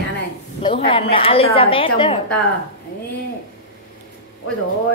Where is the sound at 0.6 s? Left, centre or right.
Centre.